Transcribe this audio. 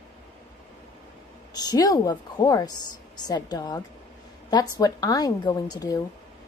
Chew, of course, said Dog. That's what I'm going to do.